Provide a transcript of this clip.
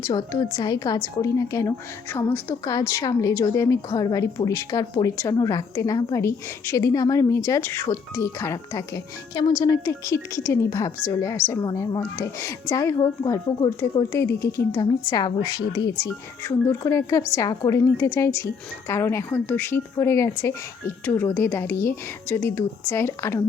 যত যাই কাজ করি না কেন, সমস্ত কাজ সামলে যদি আমি ঘর বাড়ি পরিষ্কার পরিচ্ছন্ন রাখতে না পারি, সেদিন আমার মেজাজ সত্যিই খারাপ থাকে, কেমন যেন একটা খিটখিটেনি ভাব চলে আসে মনের মধ্যে। যাই হোক, গল্প করতে করতে এদিকে কিন্তু আমি চা বসিয়ে দিয়েছি। সুন্দর করে এক কাপ চা করে নিতে চাইছি, কারণ এখন তো শীত পড়ে গেছে, একটু রোদে দাঁড়িয়ে যদি দুধ চায়ের আনন্দ।